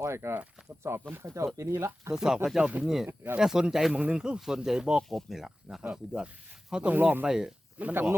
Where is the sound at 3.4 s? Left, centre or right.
Centre.